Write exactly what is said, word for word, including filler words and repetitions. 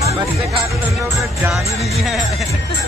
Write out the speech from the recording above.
बच्चे खा रहे तो उन लोगों में जान ही नहीं है।